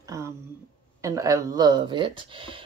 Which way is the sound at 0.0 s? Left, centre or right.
Centre.